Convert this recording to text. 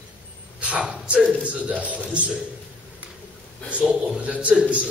淌政治的浑水，说我们的政治。